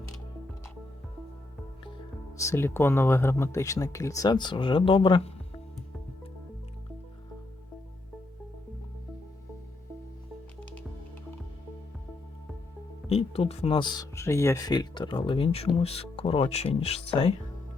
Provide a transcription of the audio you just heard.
Силіконове герметичне кільце, це вже добре. І тут в нас вже є фільтр, але він чомусь коротший, ніж цей.